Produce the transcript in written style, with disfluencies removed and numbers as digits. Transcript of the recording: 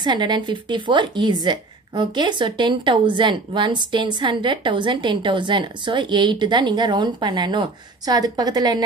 654 is. Okay, so 10,000, ones, tens, hundred, thousand, 10,000. So 8 தான் நீங்கள் round பண்ணணும். ஸோ அதுக்கு பக்கத்தில் என்ன?